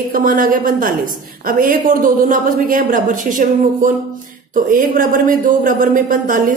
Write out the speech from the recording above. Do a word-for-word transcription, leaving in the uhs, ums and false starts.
एक का मान आ गया पैंतालीस। अब एक और दो दोनों आपस में क्या है, बराबर शीर्षाभिमुख कोण, तो एक बराबर में दो बराबर में पैंतालीस।